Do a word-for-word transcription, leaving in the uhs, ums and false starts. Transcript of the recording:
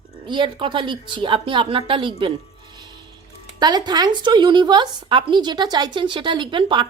ইয়ের কথা লিখছি, আপনি আপনারটা লিখবেন। তাহলে thanks to universe, আপনি যেটা চাইছেন সেটা লিখবেন।